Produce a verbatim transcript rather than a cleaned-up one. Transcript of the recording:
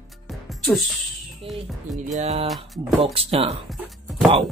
Cus. Oke, ini dia boxnya. Wow.